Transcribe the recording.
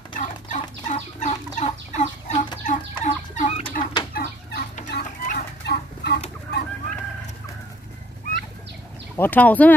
Ủa thầu xí.